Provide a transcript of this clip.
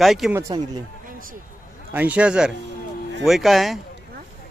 काय किंमत सांगितली? 80,000. वय काय आहे?